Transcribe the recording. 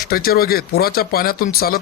स्ट्रेचरवर घेत पुराच्या पाण्यातून चालत.